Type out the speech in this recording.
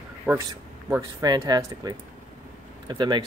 Works fantastically, if that makes